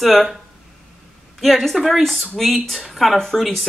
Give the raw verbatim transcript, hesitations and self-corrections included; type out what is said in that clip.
Uh, yeah, just a very sweet, kind of fruity scent.